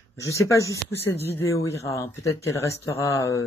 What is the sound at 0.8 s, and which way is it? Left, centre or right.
Speech, left.